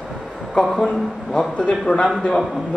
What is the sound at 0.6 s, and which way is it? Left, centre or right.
Speech, centre.